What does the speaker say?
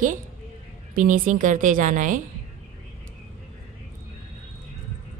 Finishing करते जाना है।